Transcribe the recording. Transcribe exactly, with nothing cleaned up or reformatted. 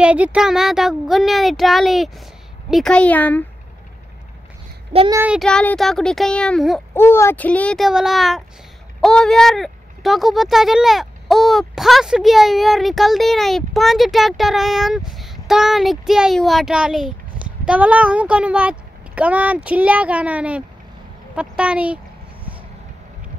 जित्था मैं तक गन्ने दी ट्राली दिखाई हम, गन्ने दी ट्राली तक दिखाई हम, वो छली ते वाला ओ यार तो पता चले ओ फंस गया यार, निकलदी नहीं। पांच ट्रैक्टर आए हैं ता निकली आई हुआ ट्राली। तो वाला हूँ कन बात कमान छिलिया गाना ने पता नहीं।